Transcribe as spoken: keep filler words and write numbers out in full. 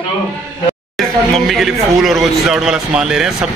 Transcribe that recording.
Mummy के लिए फूल और वो सजावट वाला सामान ले रहे हैं सब।